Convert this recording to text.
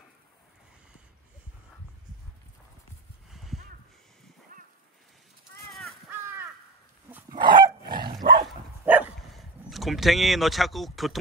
곰탱이 너 자꾸 교통.